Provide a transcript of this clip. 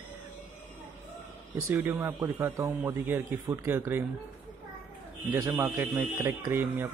इस वीडियो में आपको दिखाता हूँ मोदी केयर की foot care cream. जैसे मार्केट में क्रैक क्रीम या।